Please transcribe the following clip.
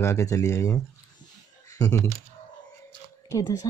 लगा के चली आई है।